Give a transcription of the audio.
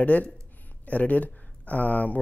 Edited. We're